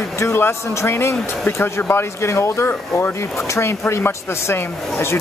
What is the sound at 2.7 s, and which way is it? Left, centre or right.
Speech, left.